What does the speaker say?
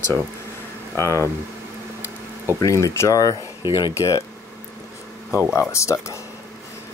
So, opening the jar, you're gonna get, oh wow, it's stuck.